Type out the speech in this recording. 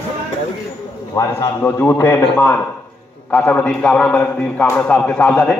हमारे साथ मौजूद थे मेहमान कासम नदीम कामरान, मलक नदीम कामरान साहब के साहबजादे।